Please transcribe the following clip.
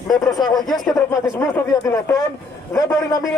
Με προσαγωγές και τραυματισμούς των διαδηλωτών δεν μπορεί να μείνει.